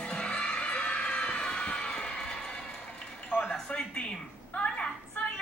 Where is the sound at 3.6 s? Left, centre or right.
Left.